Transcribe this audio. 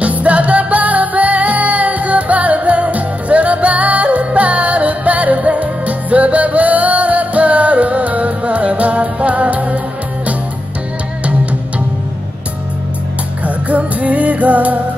가끔 비가.